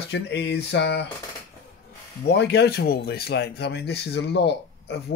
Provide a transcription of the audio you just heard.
Question is, why go to all this length? I mean, this is a lot of